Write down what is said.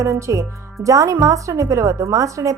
నుంచి జానీ మాస్టర్ని పిలవద్దు, మాస్టర్నే.